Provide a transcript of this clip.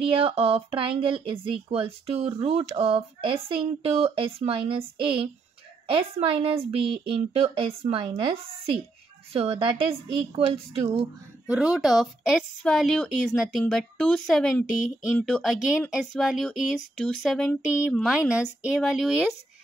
Area of triangle is equals to root of S into S minus A, S minus B into S minus C. So that is equals to root of S value is nothing but 270 into again S value is 270 minus A value is